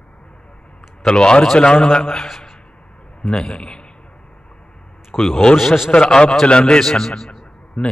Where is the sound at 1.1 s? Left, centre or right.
Centre.